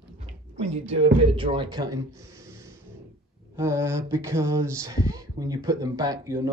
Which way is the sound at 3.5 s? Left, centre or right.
Centre.